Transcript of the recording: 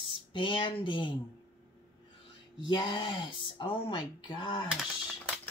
Expanding. Yes. Oh my gosh.